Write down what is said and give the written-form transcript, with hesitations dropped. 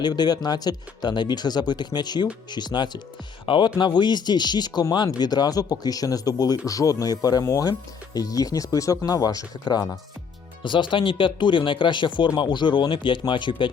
19 та найбільше забитих м'ячів 16. А от на виїзді 6 команд відразу поки що не здобули жодної перемоги. Їхній список на ваших екранах. За останні 5 турів найкраща форма у Жирони: 5 матчів, 5.